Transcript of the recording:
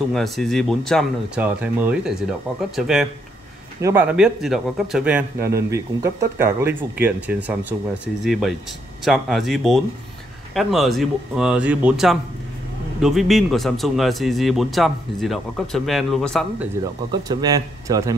Galaxy J400 được chờ thay mới tại di động cao cấp.vn. Như các bạn đã biết, di động cao cấp.vn là đơn vị cung cấp tất cả các linh phụ kiện trên Samsung Galaxy J700, J4, SM J400. Đối với pin của Samsung Galaxy J400 thì di động cao cấp.vn luôn có sẵn tại di động cao cấp.vn chờ thay.